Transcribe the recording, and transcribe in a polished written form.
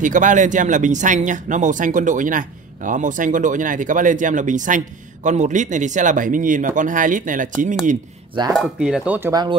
Thì các bác lên cho em là bình xanh nhá, nó màu xanh quân đội như này. Đó, màu xanh quân đội như này thì các bác lên cho em là bình xanh. Con 1 lít này thì sẽ là 70.000 và con 2 lít này là 90.000. Giá cực kỳ là tốt cho bác luôn.